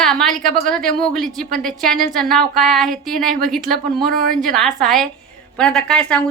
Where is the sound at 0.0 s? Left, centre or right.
Centre.